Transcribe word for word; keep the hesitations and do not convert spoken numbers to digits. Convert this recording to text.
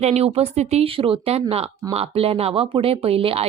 त्यांनी उपस्थिती श्रोत्यांना आपल्या नावापुढे पहिले आय.